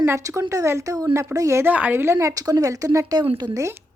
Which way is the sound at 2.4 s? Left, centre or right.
Right.